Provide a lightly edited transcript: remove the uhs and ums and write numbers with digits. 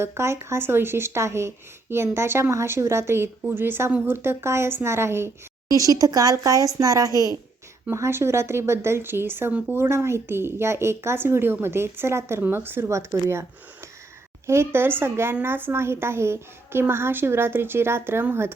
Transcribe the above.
काय खास वैशिष्ट्य आहे? यंदाच्या महाशिवरात्रीत पूजेचा मुहूर्त काय असणार आहे? निशीथ काल काय असणार आहे? महाशिवरात्रीबद्दलची संपूर्ण माहिती या एकाच व्हिडिओमध्ये. चला तर मग सुरुवात करूया. हे तर सगळ्यांनाच माहीत आहे की महाशिवरात्रीची रात्र महत्त्व.